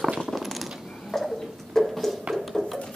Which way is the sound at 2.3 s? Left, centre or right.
Centre.